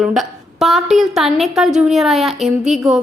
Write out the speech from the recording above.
പാർട്ടിയിൽ തന്നെക്കാൾ ജൂനിയറായ MV.